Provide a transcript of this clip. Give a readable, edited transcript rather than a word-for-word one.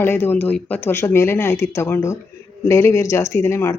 ಹಳೇದು ಒಂದು 20 ವರ್ಷದ ಮೇಲೇ ಆಯ್ತು ಇದು ತಗೊಂಡು. ಡೈಲಿ ವೇರ್ ಜಾಸ್ತಿ ಇದನ್ನೇ ಮಾಡ್ತಾ.